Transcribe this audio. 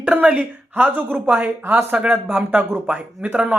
Internally हा जो group आहे हा सगळ्यात भामटा ग्रुप आहे मित्रांनो.